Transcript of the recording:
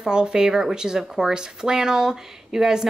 Fall favorite, which is of course flannel. You guys know